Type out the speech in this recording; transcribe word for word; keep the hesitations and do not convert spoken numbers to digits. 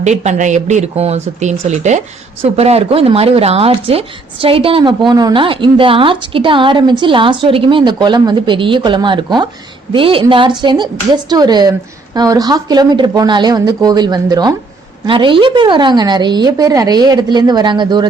Update பண்றேன் எப்படி இருக்கும் சுத்தின்னு சொல்லிட்டு. சூப்பரா இருக்கும். இந்த மாதிரி ஒரு ஆர்ச் ஸ்ட்ரைட்டா நம்ம போனோம்னா இந்த ஆர்ச் கிட்ட ஆரம்பிச்சு லாஸ்ட் வரைக்குமே இந்த குளம் வந்து பெரிய குளமா இருக்கும். இதே இந்த ஆர்ச்ல இருந்து ஜஸ்ட் ஒரு ஒரு ஹாஃப் கிலோமீட்டர் போனாலே வந்து கோவில் வந்துரும். நிறைய பேர் வராங்க, நிறைய பேர் நிறைய இடத்துல இருந்து வராங்க, தூர.